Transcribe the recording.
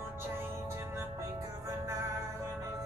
Change in the blink of an eye. And if